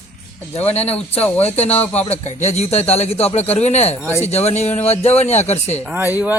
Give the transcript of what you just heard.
જવાન એને ઉત્સાહ હોય કે ના હોય, પણ આપણે કઢિયા જીવતા હોય તાલે તો આપણે કરવી ને, પછી જવાની વાત જવાની આ કરશે. હા, એ વાત.